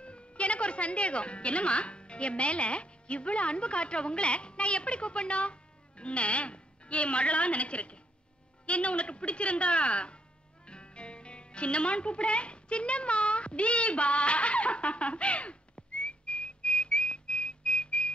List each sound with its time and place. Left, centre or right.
0.0 s a woman's voice: left
10.7 s music: left